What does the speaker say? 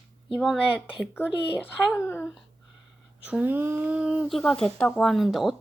이번에 댓글이 사용 중지가 됐다고 하는데.